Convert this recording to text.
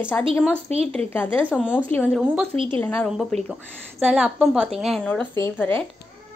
அதிகமாக ஸ்வீட் இருக்காது. So mostly வந்து ரொம்ப ஸ்வீட் இல்லைன்னா ரொம்ப பிடிக்கும். ஸோ அதில் அப்பம் பார்த்தீங்கன்னா என்னோடய ஃபேவரட்.